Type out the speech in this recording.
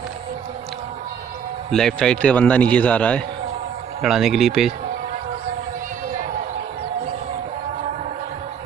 Left side से बंदा नीचे से आ रहा है लड़ाने के लिए पेज।